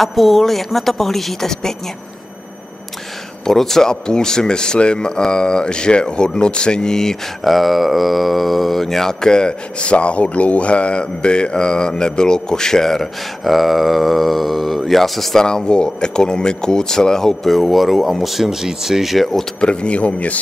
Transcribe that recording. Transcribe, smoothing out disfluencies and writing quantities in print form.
A půl, jak na to pohlížíte zpětně? Po roce a půl si myslím, že hodnocení nějaké sáhodlouhé by nebylo košer. Já se starám o ekonomiku celého pivovaru a musím říci, že od prvního měsíce